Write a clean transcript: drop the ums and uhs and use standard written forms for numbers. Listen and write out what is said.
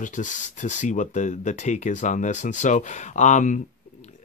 To see what the take is on this. And so,